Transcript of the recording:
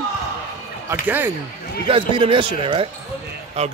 Again, you guys beat him yesterday, right? Yeah. Oh,